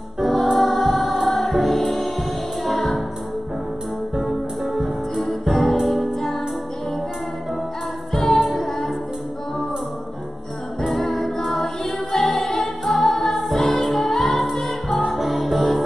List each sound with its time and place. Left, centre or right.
0.2 s music: centre
4.2 s music: centre
8.1 s music: centre
10.9 s music: centre
15.0 s music: centre